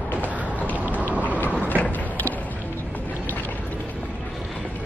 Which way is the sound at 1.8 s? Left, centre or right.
Left.